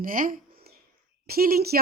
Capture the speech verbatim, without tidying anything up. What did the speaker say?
Peeling.